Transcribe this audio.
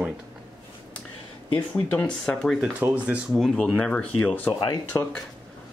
If we don't separate the toes, this wound will never heal. So I took